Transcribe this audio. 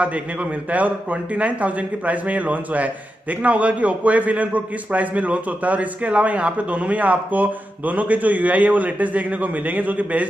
देखने को मिलता है और 29,000 की प्राइस में ये लॉन्च हुआ है। देखना होगा कि Oppo F11 Pro किस प्राइस में लॉन्च होता है। और इसके अलावा यहाँ पे दोनों में आपको दोनों के जो UI है वो लेटेस्ट देखने को मिलेंगे, जो कि बेस्ट।